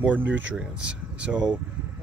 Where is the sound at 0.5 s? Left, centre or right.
Centre.